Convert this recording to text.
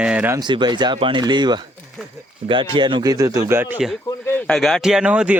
રામસીભાઈ ચા પાણી લેવા. ગાંઠિયાનું કીધું તું, ગાંઠિયા. આ ગાંઠિયાનું શું થયું?